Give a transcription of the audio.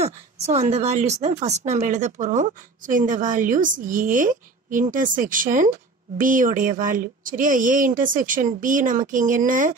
So அந்த values தான் first நம்ம எழுத போகிறோம். ஸோ இந்த values A intersection B உடைய வேல்யூ, சரியா? A intersection B நமக்கு இங்கே என்ன?